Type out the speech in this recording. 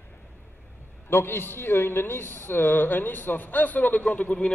Donc ici, un Nice of un seul de compte Goodwin.